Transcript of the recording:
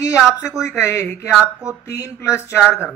कि आपसे कोई कहे कि आपको 3 + 4 करना।